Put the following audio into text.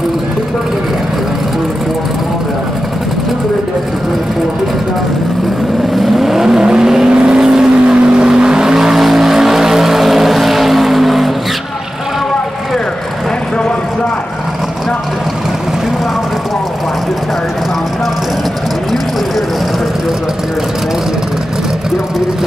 Super Indexer, 3 and 4 Small Super Indexer 3 and 4, Mickey Johnson. Right here, and the left side, nothing. 2 rounds of qualifying. This car has found nothing. You usually hear the build up here in Vegas. And Dale Peterson.